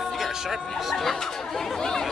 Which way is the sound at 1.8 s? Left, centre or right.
Centre.